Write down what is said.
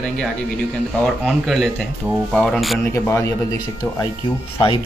करेंगे आगे वीडियो के अंदर। पावर ऑन कर लेते हैं। तो पावर ऑन करने के बाद यहाँ पे देख सकते हो iQOO 5।